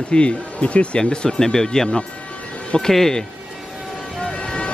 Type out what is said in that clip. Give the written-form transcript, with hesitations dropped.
ที่มีชื่อเสียงที่สุดในเบลเยียมเนาะ โอเค